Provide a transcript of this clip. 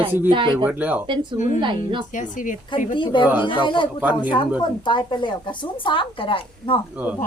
ชีวิตไปเบิดแล้ว เป็นศูนย์ไหลเนาะ เสียชีวิต คันตีแบบง่ายๆเลยผู้เฒ่าสามคนตายไปแล้วก็03ก็ได้เนาะ เออ